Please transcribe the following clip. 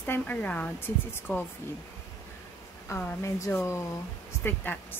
Time around, since it's COVID, medyo strict.